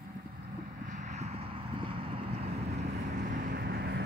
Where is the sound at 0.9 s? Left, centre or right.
Right.